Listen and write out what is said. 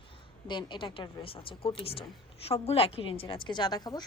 দেন এটা একটা ড্রেস আছে কোটি স্টাইল। সবগুলো একই রেঞ্জের আজকে যা দেখাবো।